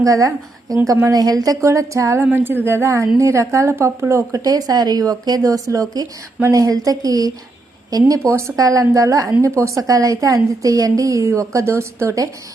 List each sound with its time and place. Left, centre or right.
0.0 s a woman's voice: right
0.9 s a woman's voice: right
1.1 s speech: right
2.1 s a woman's voice: right
4.4 s speech: right
8.3 s a woman's voice: right
8.5 s a woman's voice: right